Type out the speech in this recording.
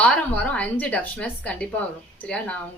வாரம் வாரம் 5 டப்ஸ்மாஷ் கண்டிப்பாக வரும். சரியா? நான்